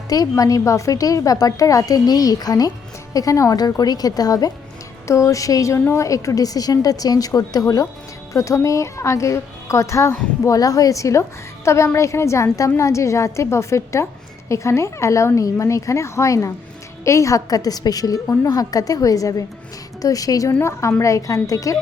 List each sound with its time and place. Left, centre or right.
0.1 s a woman's voice: left
5.0 s a woman's voice: left
20.6 s a woman's voice: left